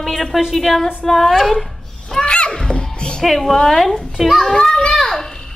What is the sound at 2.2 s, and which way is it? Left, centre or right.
Speech, left.